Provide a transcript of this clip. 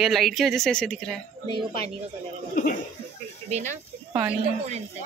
ये लाइट की वजह से ऐसे दिख रहा है। नहीं, वो पानी का कलर है बिना पानी है।